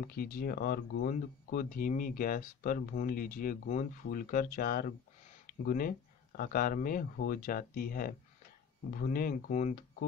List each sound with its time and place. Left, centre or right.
0.0 s speech: left